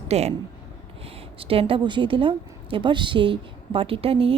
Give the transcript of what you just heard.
স্ট্যান্ডটা বসিয়ে দিলাম। এবার সেই বাটিটা নিয়ে।